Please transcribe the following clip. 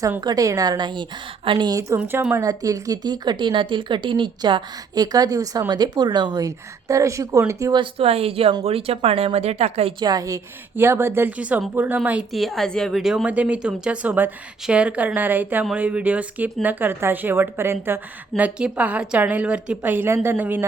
संकट येणार नाही आणि तुमच्या मनातील किती कठीणातील कठीण इच्छा एका दिवसामध्ये पूर्ण होईल. तर अशी कोणती वस्तू आहे जी आंघोळीच्या पाण्यामध्ये टाकायची आहे, याबद्दलची संपूर्ण माहिती आज या व्हिडिओमध्ये मी तुमच्यासोबत शेअर करणार आहे. त्यामुळे व्हिडिओ स्किप न करता शेवटपर्यंत नक्की पहा. चॅनेलवरती पहिल्यांदा नवीन